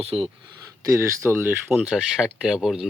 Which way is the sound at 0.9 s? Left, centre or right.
Right.